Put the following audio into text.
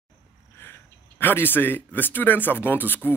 How do you say the students have gone to school?